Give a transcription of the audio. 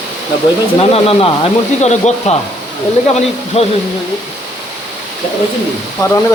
না, ভয় পাইছেন? না না না না, আমি বলছি কি অনেক গথা এর লেগে মানে ব্যথা পাইছেন নি? পারানে।